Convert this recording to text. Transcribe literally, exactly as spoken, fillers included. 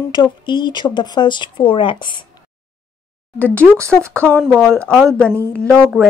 Of each of the first four acts. The Dukes of Cornwall, Albany, Logres.